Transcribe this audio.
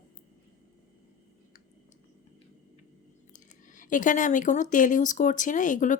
এখানে আমি কোনো তেল ইউজ করছি না, এগুলো।